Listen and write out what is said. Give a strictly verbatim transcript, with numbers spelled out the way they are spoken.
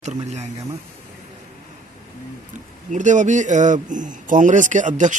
मिल जाएंगे हमें। गुरुदेव, अभी कांग्रेस के अध्यक्ष।